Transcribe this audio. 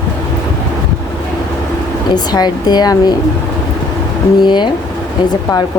এই সাইড দিয়ে আমি নিয়ে এই যে পার।